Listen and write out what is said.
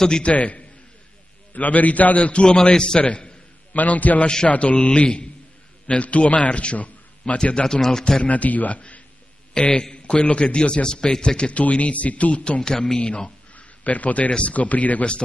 Di te la verità del tuo malessere, ma non ti ha lasciato lì, nel tuo marcio, ma ti ha dato un'alternativa. E quello che Dio si aspetta è che tu inizi tutto un cammino per poter scoprire questo.